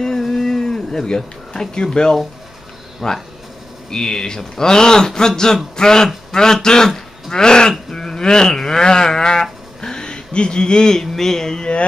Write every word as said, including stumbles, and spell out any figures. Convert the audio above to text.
There we go. Thank you, Bill. Right. Just leave me alone.